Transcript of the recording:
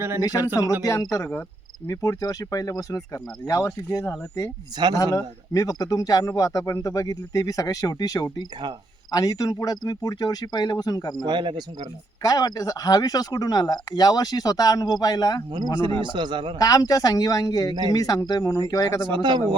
Mission समृद्धी अंतर्गत मी पुढच्या वर्षी पहिल्यापासूनच करणार. यावर्षी जे झालं ते झालं. झालं समजा आता. मी फक्त तुमचे अनुभव आतापर्यंत बघितले, ते बी सगळ्यात शेवटी शेवटी. आणि इथून पुढे तुम्ही पुढच्या वर्षी पहिल्यापासून करणार. पहिल्यापासून करणार. काय वाटतं, हा विश्वास कुठून आला? यावर्षी स्वतः अनुभव पाहिला म्हणून म्हणून आला. विश्वास आला ना. का आमच्या सांगी वांगी आहे की मी नाही, नाही. सांगतोय म्हणून किंवा एखादा माणूस स्वतः आला?